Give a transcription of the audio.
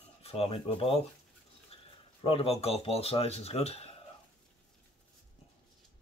Form into a ball. Round about golf ball size is good.